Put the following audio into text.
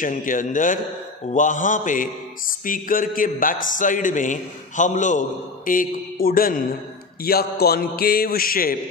के अंदर वहां पे स्पीकर के बैक साइड में हम लोग एक वुडन या कॉन्केव शेप।